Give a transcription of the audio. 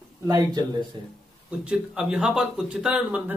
Light जलने से। अब यहाँ पर उच्चतर अनुबंधन।